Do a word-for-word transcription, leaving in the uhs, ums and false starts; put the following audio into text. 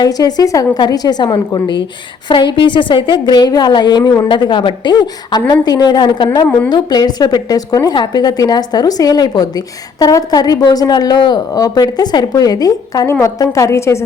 చేసి సగం కర్రీ చేసామనుకోండి, ఫ్రై పీసెస్ అయితే గ్రేవీ అలా ఏమీ ఉండదు కాబట్టి అన్నం తినేదానికన్నా ముందు ప్లేట్స్లో పెట్టేసుకొని హ్యాపీగా తినేస్తారు, సేల్ అయిపోద్ది. తర్వాత కర్రీ భోజనాల్లో పెడితే సరిపోయేది. కానీ మొత్తం కర్రీ చేసే.